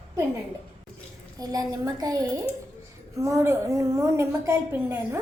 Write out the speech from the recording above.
పిండండి. ఇలా నిమ్మకాయ మూడు నిమ్మకాయలు పిండాను.